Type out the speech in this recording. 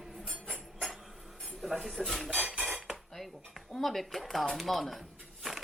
진짜 맛있어 보인다. 아이고, 엄마 맵겠다, 엄마는.